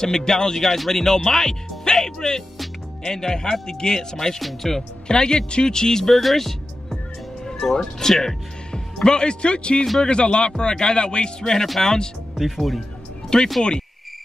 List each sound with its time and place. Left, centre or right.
0.0 s speech: left
4.4 s speech: centre
5.0 s speech: left
6.1 s speech: centre
9.0 s speech: left
12.4 s speech: centre
13.3 s speech: left